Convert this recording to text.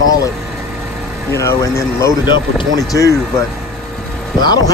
Call it, you know, and then load it up with 22. But I don't